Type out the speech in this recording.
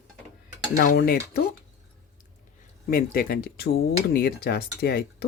ನವಣೆತ್ತು ಮೆಂತ್ಯ ಗಂಜಿ ಚೂರು ನೀರು ಜಾಸ್ತಿ ಆಯಿತು.